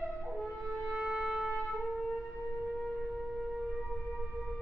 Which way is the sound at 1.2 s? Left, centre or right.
Centre.